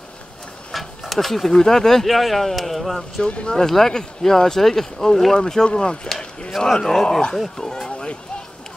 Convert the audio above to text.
Dat ziet er goed uit, hè? Ja. Warme chocomel. Dat is lekker. Ja, zeker. Oh, warme chocomel. Kijk, ja, Lekker, hè, dit, hè? Hoi.